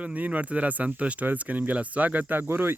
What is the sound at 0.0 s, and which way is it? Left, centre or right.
Speech, right.